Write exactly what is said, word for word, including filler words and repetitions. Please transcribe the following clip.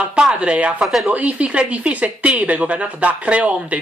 Al padre e al fratello Ificle difese Tebe, governata da Creonte.